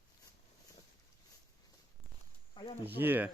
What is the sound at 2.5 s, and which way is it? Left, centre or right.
Snake, left.